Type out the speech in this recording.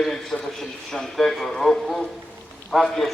1980 roku papież.